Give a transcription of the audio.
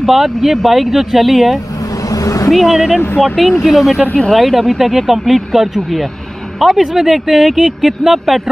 बाद ये बाइक जो चली है 314 किलोमीटर की राइड अभी तक ये कंप्लीट कर चुकी है। अब इसमें देखते हैं कि कितना पेट्रोल।